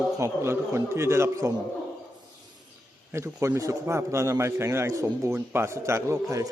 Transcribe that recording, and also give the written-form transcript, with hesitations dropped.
ของพวกเราทุกคนที่ได้รับชม ให้ทุกคนมีสุขภาพพลานามัยแข็งแรงสมบูรณ์ปราศจากโรคภัย